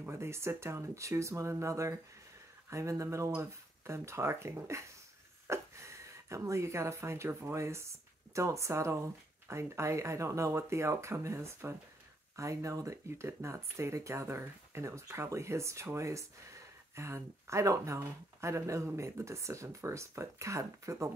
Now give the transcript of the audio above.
Where they sit down and choose one another. I'm in the middle of them talking. Emily, you got to find your voice. Don't settle. I don't know what the outcome is, but I know that you did not stay together, and it was probably his choice. And I don't know. I don't know who made the decision first, but God, for the